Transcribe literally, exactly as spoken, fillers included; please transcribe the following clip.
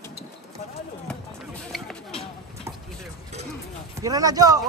Tira na, Joe!